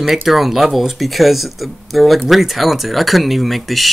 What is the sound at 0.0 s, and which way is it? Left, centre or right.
Speech, centre.